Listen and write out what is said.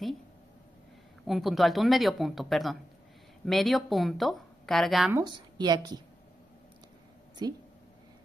¿Sí? Un punto alto, un medio punto, perdón. Medio punto, cargamos y aquí, ¿sí?